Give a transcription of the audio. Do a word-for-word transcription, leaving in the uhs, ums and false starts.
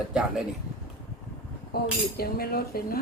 จัดจ้านเลยนี่ โควิดยังไม่ลดเลยเนาะ